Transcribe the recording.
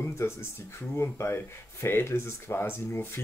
Das ist die Crew und bei Fädel ist es quasi nur